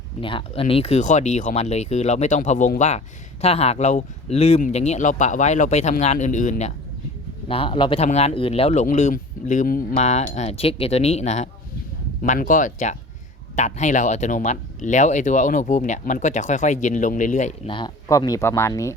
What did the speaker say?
เนี่ยฮะอันนี้คือข้อดีของมันเลยคือเราไม่ต้องพะวงว่าถ้าหากเราลืมอย่างเงี้ยเราปะไว้เราไปทำงานอื่นๆเนี่ย นะฮะเราไปทำงานอื่นแล้วหลงลืมมาเช็คไอ้ตัวนี้นะฮะ มันก็จะ ตัดให้เราอัตโนมัติ แล้วไอ้ตัวอุณหภูมิเนี่ยมันก็จะค่อยๆเย็นลงเรื่อยๆนะฮะก็มีประมาณนี้